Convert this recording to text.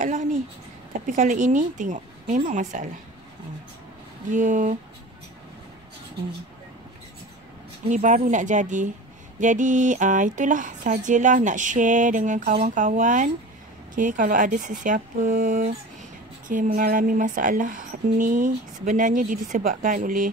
Ni. Tapi kalau ini tengok memang masalah. Dia ini baru nak jadi. Jadi itulah sajalah nak share dengan kawan-kawan. Okay, kalau ada sesiapa, okay, mengalami masalah ni, sebenarnya dia disebabkan oleh